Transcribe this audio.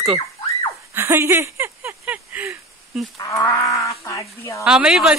को ये काट दिया। हमें ही।